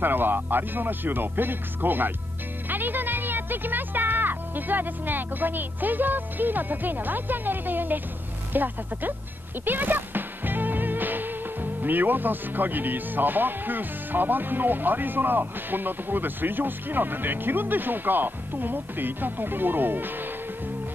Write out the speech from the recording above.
たのはアリゾナ州のフェニックス郊外。アリゾナにやってきました。実はですね、ここに水上スキーの得意なワンちゃんがいるというんです。では早速行ってみましょう。見渡す限り砂漠砂漠のアリゾナ。こんなところで水上スキーなんてできるんでしょうかと思っていたところ。